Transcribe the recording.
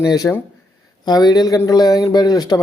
ശേഷം ആ വീഡിയോയിൽ കണ്ടുള്ള ഏതെങ്കിലും ബേഡുകൾ ഇഷ്ടമായി.